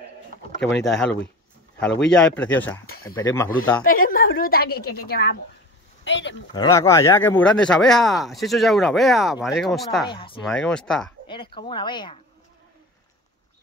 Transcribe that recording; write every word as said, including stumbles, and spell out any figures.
Qué bonita es Halloween. Halloween ya es preciosa, pero es más bruta. Pero es más bruta que, que, que, que vamos. Pero no la cojas ya, que es muy grande esa abeja. Si eso ya es una abeja. Madre cómo está. Abeja, sí. Madre cómo está. Eres como una abeja.